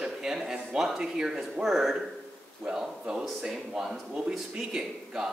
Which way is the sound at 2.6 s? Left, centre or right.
Centre.